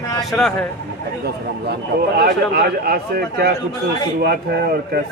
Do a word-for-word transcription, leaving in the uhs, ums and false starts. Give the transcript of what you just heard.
अशरा है। मुकद्दस रमज़ान का तो आज आज आज से क्या कुछ शुरुआत है और कैसे?